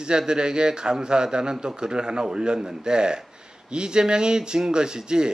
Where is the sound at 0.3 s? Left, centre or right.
Right.